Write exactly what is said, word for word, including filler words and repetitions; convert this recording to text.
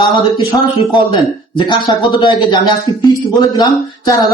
আমাদেরকে সরাসরি কল দেন যে কাঁসা কত টাকা কেজি। আমি আজকে ফিক্স বলে দিলাম চার হাজার।